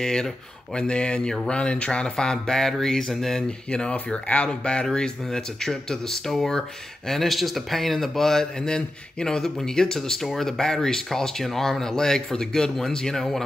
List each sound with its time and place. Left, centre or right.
0.0 s speech: centre
3.4 s speech: left
8.5 s speech: centre
10.2 s speech: centre
10.6 s speech: centre